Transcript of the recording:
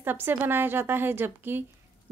तब से बनाया जाता है जबकि।